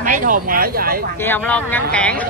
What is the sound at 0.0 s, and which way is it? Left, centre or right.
Speech, right.